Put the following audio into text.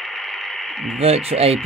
Virtual AP